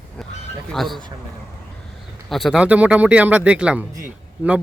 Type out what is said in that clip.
নাকি গরুর সামনে যাও। আচ্ছা, তাহলে তো মোটামুটি আমরা দেখলাম। জি।